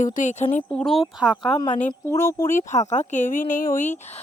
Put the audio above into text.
যেহেতু এখানে পুরো ফাঁকা, মানে পুরোপুরি ফাঁকা, কেউই নেই। ওই।